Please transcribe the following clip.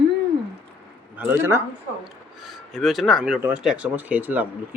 ভালো হয়েছে না? হেভি হয়েছে না? আমি লোটে মাছটা এক চামচ খেয়েছিলাম।